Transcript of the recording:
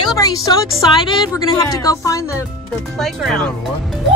Caleb, are you so excited? We're going to have to go find the playground.